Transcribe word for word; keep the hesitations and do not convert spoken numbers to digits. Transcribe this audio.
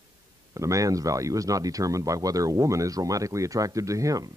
And a man's value is not determined by whether a woman is romantically attracted to him.